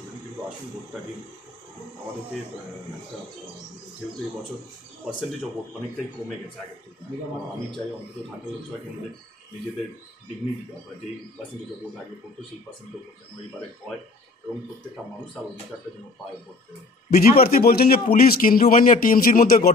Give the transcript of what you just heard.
কিন্তু আসুন, ভোটটা দিন। আমাদেরকে একটা যেহেতু এবছর percentage of vote অনেকটাই কমে গেছে আগের তুলনায়, তো আমি চাই অন্তত ঘাটাল লোকসভা কেন্দ্রে নিজেদের ডিগনিটিটা বা যেই percentage of vote আগে পড়তো সেই percentage of vote যেন এইবারে হয় এবং প্রত্যেকটা মানুষ তার অধিকারটা যেন পায় ভোট দেওয়ার। বিজেপি প্রার্থী বলছেন যে পুলিশ, কেন্দ্রীয় বাহিনী আর টিএমসির মধ্যে।